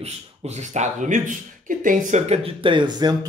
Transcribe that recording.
Os Estados Unidos, que tem cerca de 300